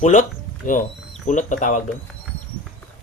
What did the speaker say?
Pulot? Yo, pulot pa tawag doon.